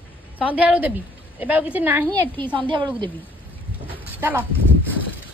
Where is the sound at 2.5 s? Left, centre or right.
Centre.